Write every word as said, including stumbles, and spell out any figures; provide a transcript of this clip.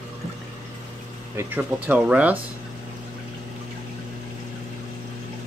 A triple tail wrasse.